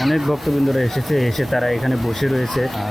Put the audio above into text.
অনেক ভক্তবৃন্দরা এসেছে, এসে তারা এখানে বসে রয়েছে।